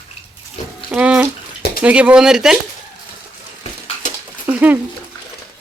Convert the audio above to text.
നോക്കി പോകുന്നൊരുത്തൻ.